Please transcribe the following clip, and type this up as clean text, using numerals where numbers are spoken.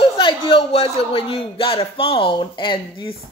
Whose idea was it when you got a phone and you